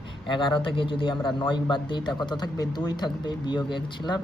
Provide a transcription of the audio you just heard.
11 থেকে যদি আমরা 9 বাদ দিই তা কত থাকবে? 2 থাকবে, বিয়োগ 1 ছিলাম।